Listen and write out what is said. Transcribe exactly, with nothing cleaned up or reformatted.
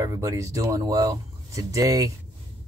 Everybody's doing well. Today,